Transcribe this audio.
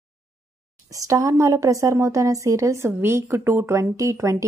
Star మాలో ప్రసారమవుతున్న serials week 2 2020.